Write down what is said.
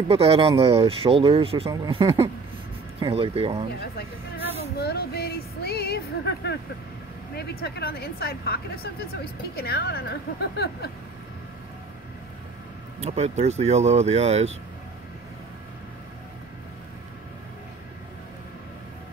Put that on the shoulders or something. Like the arms. Yeah, I was like, you're gonna have a little bitty sleeve. Maybe tuck it on the inside pocket or something so he's peeking out. I don't know. Oh, but there's the yellow of the eyes.